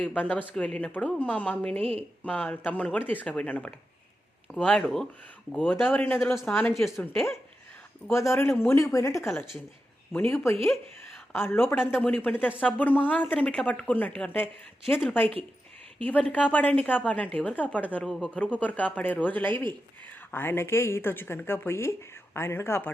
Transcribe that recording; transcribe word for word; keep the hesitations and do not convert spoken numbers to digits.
బందోబస్తుకు వెళ్ళినప్పుడు మా మమ్మీని మా తమ్ముని కూడా తీసుకుపోయిండు అనమాట. వాడు గోదావరి నదిలో స్నానం చేస్తుంటే గోదావరిలో మునిగిపోయినట్టు కల వచ్చింది. మునిగిపోయి ఆ లోపలంతా మునిగిపోయిన సబ్బును మాత్రం ఇట్లా పట్టుకున్నట్టు, అంటే చేతులు పైకి, ఎవరిని కాపాడండి కాపాడంటే ఎవరు కాపాడతారు? ఒకరికొకరు కాపాడే రోజులు అవి. ఆయనకే ఈతొచ్చు కనుక పోయి ఆయనను కాపాడు.